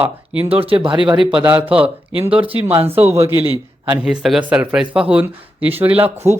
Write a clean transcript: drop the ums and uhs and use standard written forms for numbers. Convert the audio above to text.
इंदोरचे भारी भारी पदार्थ, इंदोरची माणसं उभं केली आणि हे सगळं सरप्राईज पाहून ईश्वरीला खूप.